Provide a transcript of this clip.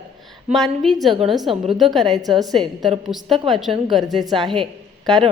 मानवी जगणं समृद्ध करायचं असेल तर पुस्तक वाचन गरजेचं आहे, कारण.